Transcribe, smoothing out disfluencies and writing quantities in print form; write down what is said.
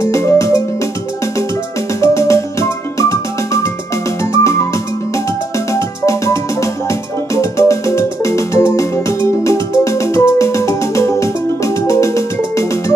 (no speech)